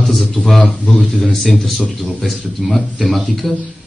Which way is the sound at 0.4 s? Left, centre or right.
Left.